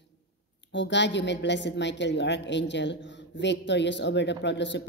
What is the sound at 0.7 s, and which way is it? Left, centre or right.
A woman's voice, left.